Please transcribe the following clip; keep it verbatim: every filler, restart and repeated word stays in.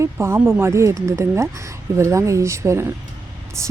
பாம்பு மாதிரியே இருந்ததுங்க. இவர் தாங்க ஈஸ்வரன்.